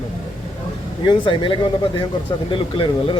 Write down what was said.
എനിക്കൊന്ന് സൈമയിലൊക്കെ വന്നപ്പോൾ അദ്ദേഹം കുറച്ച് അതിന്റെ ലുക്കിലായിരുന്നു, നല്ല.